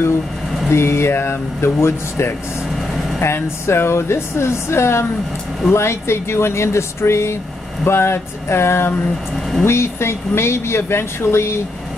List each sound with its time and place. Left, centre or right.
0.7 s speech: left
3.6 s speech: left
7.8 s speech: left